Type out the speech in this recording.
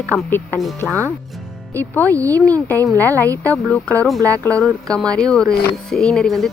Complete பண்ணிக்கலாம். இப்போது evening டைமில் லைட்டாக ப்ளூ கலரும் பிளாக் கலரும் இருக்க மாதிரி ஒரு சீனரி வந்து.